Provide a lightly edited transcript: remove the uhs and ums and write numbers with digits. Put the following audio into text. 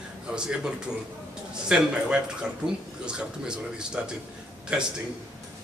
I was able to send my wife to Khartoum because Khartoum has already started testing.